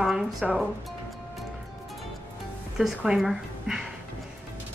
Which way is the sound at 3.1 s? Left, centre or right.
Right.